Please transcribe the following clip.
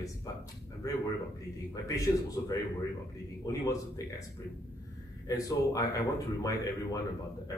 But I'm very worried about bleeding. My patient is also very worried about bleeding, only wants to take aspirin. And so I want to remind everyone about the